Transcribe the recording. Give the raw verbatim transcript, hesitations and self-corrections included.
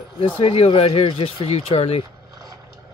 This video right here is just for you, Charlie.